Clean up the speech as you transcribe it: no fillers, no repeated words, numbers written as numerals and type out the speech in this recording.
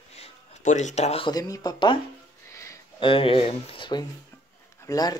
Por el trabajo de mi papá. Les voy a hablar.